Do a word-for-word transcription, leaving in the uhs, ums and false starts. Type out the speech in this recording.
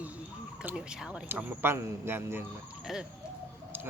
ข้าวเหนียวเช้าอะไร เอามาปั้นยามเย็นนะ เออ